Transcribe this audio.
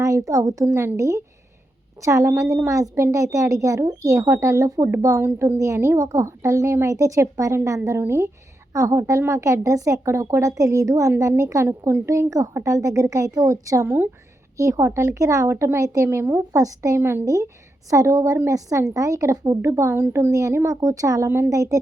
అవుతుందండి. చాలామందిని మా హస్బెండ్ అయితే అడిగారు ఏ హోటల్లో ఫుడ్ బాగుంటుంది అని. ఒక హోటల్ నేమ్ అయితే చెప్పారండి అందరూని. ఆ హోటల్ మాకు అడ్రస్ ఎక్కడో కూడా తెలియదు. అందరినీ కనుక్కుంటూ ఇంకా హోటల్ దగ్గరికి అయితే వచ్చాము. ఈ హోటల్కి రావటం అయితే మేము ఫస్ట్ టైం అండి. సరోవర్ మెస్ అంట. ఇక్కడ ఫుడ్ బాగుంటుంది అని మాకు చాలామంది అయితే.